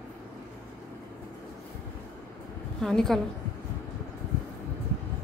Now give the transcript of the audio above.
हाँ, निकालो.